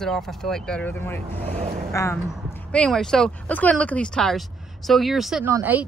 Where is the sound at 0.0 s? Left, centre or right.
Centre.